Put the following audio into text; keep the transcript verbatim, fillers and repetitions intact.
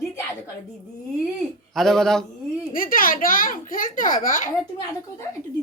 দিদি আদর করো দিদি। আদর করে দাও। দিদি। দিতে হয়, খেলতে হবে। আরে তুমি আদর করে দাও একটু।